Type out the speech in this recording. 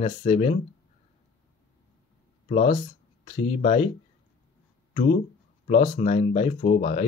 -7 plus 3 by 2 plus 9 by 4 भयो है।